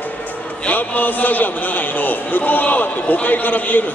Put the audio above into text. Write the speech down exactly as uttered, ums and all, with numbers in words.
ヤンマースタジアム長井の向こう側ってごかいから見える。